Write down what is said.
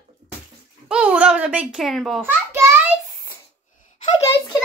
Oh, that was a big cannonball. Hi guys! Hi guys, can